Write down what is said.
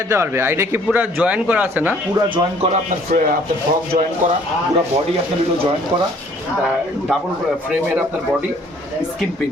নিতে পারবে। আর এটা কি পুরো জয়েন করা আছে না? পুরা জয়েন করা, আপনার ফ্রক জয়েন করা, পুরো বডি আপনার হলো জয়েন করা, ডাবল ফ্রেমের আপনার body, skin print.